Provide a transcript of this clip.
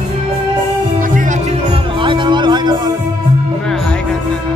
अच्छी अच्छी हाय करवा लो, हाय करवा लो। मैं हाय करना।